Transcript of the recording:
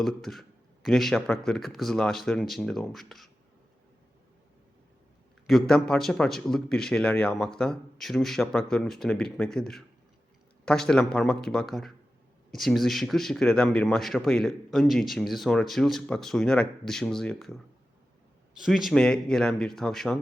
Ilıktır. Güneş yaprakları kıpkızıl ağaçların içinde doğmuştur. Gökten parça parça ılık bir şeyler yağmakta, çürümüş yaprakların üstüne birikmektedir. Taş delen parmak gibi akar. İçimizi şıkır şıkır eden bir maşrapa ile önce içimizi sonra çırılçıplak soyunarak dışımızı yakıyor. Su içmeye gelen bir tavşan.